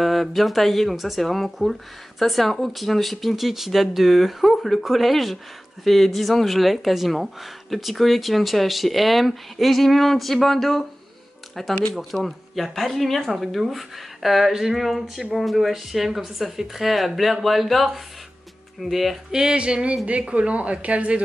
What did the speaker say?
Bien taillé, donc ça c'est vraiment cool. Ça c'est un haut qui vient de chez Pinky qui date de le collège. Ça fait 10 ans que je l'ai quasiment. Le petit collier qui vient de chez H&M. Et j'ai mis mon petit bandeau. Attendez, je vous retourne. Il n'y a pas de lumière, c'est un truc de ouf. J'ai mis mon petit bandeau H&M, comme ça, ça fait très Blair Waldorf. MDR. Et j'ai mis des collants Calzedonia.